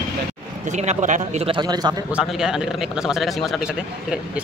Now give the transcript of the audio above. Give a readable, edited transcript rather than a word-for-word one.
जैसे कि मैंने आपको बताया था, ये जो क्लच हाउसिंग वाला जो शाफ्ट है वो शाफ्ट में क्या है, अंदर की तरफ में एक पतला सा वाशर रहेगा, सीम वाशर आप देख सकते हैं, ठीक है।